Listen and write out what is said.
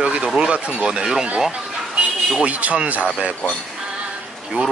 여기도 롤 같은 거네. 요런 거. 요거 2,400원.